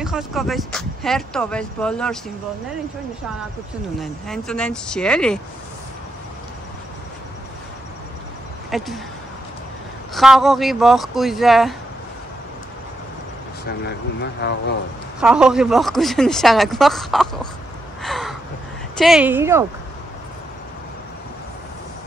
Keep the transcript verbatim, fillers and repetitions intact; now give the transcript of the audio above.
Մի խոսքով, այս հերթով այս բոլոր սիմվոլները ինչ որ նշանակություն ունեն։ Հենց այնց չի, էլի։ Այդ խաղողի ողկույզը նշանակում է խաղող։ Խաղողի ողկույզը նշանակում է խաղող։ Չէ, իրոք։